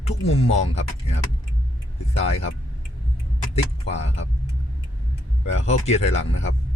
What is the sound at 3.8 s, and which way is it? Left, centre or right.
Speech, centre.